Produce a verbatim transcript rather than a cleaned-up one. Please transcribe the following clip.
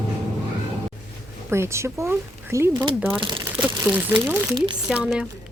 Печиво хлібодар з фруктозою вівсяне.